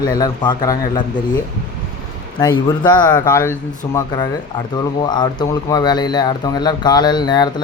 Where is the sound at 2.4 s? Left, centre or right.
Centre.